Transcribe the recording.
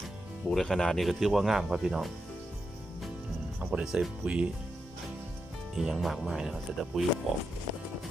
ปลูกได้ขนาดนี้ก็ถือว่างามครับพี่น้อง เราบ่ได้ใส่ปุ๋ย อีหยังมากมายนะครับใส่แต่ปุ๋ยคอก